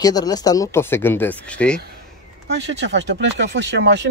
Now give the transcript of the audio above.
Chederele astea nu tot se gândesc, știi? Păi și ce faci? Te plângi că a fost și în mașină?